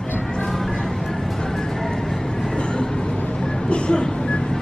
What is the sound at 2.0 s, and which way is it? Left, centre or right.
Vehicle, centre.